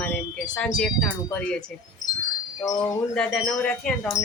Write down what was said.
એમ કે સાંજે એકટાણું કરીએ છીએ. તો હું ને દાદા નવરા થયા ને તો અમને.